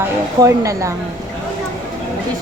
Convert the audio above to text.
Corn na lang.